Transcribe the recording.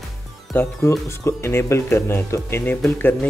तो आपको उसको इनेबल करना है। तो इनेबल करने